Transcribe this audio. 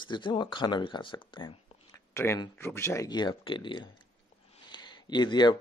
स्थित है, वहाँ खाना भी खा सकते हैं। ट्रेन रुक जाएगी आपके लिए। यदि आप।